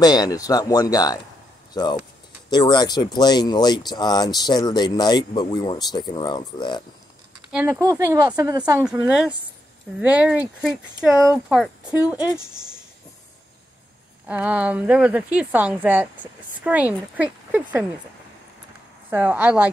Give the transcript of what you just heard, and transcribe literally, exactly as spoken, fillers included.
Band. It's not one guy. So they were actually playing late on Saturday night, but we weren't sticking around for that. And the cool thing about some of the songs from this, very Creepshow Part two-ish. Um, there was a few songs that screamed creep, Creepshow music. So I like.